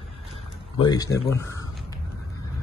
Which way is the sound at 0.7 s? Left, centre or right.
Centre.